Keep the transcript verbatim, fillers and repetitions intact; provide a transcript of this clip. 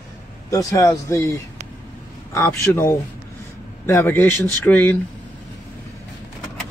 This has the optional navigation screen.